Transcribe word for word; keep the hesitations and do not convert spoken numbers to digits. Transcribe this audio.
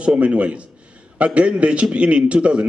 So many ways. Again, they chipped in in two thousand.